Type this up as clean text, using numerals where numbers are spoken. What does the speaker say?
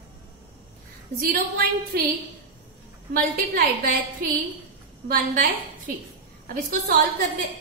0.3 multiplied by 3 1/3। अब इसको solve